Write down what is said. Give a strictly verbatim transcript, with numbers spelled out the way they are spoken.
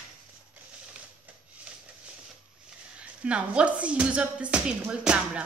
Now, what's the use of this pinhole camera?